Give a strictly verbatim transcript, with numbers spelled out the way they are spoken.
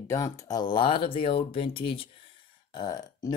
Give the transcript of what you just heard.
Dumped a lot of the old vintage uh,